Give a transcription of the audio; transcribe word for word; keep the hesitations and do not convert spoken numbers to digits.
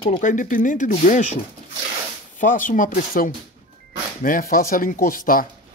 Colocar independente do gancho, faça uma pressão, né? Faça ela encostar.